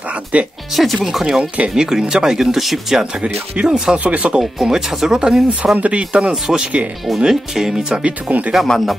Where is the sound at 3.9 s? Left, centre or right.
Right.